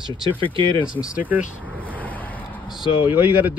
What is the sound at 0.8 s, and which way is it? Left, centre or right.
Speech, centre.